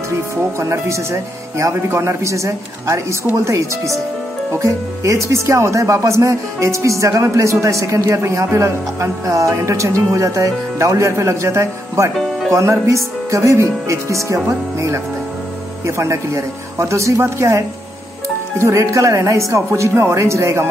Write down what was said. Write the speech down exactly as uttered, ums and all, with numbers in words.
Three four corner pieces है, यहाँ पे भी कॉर्नर पीसेस है और इसको बोलते हैं एच पीस है। Okay, H piece क्या होता है, वापस में एच पीस जगह में प्लेस होता है, सेकंड लेयर पे, यहाँ पे इंटरचेंजिंग हो जाता है, डाउन लेयर पे लग जाता है, but corner piece कभी भी एच पीस के ऊपर नहीं लगता है। ये फंडा क्लियर है। और दूसरी बात क्या है, ये जो रेड कलर है ना, इसका अपोजिट में ऑरेंज रहेगा।